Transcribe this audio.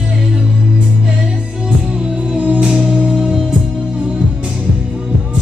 Eres tú.